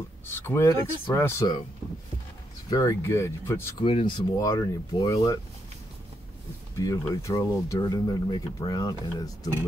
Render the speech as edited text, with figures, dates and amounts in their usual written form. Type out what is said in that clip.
Squid espresso. It's very good. You put squid in some water and you boil it. It's beautiful. You throw a little dirt in there to make it brown, and it's delicious.